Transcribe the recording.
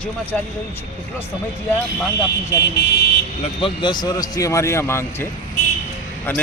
રાજ્યોમાં ચાલી રહ્યું છે. કેટલો સમયથી આ માંગ આપની ચાલી રહી છે? લગભગ 10 વર્ષથી અમારી આ માંગ છે અને